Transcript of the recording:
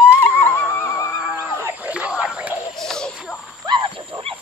Why would you do this?